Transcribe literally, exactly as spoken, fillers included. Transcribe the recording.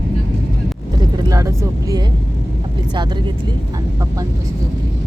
तर इकडे लाडू झोपली आहे, आपली चादर घेतली आणि पप्पांपाशी झोपली.